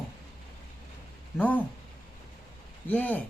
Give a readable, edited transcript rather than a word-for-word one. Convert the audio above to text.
No. Yeah.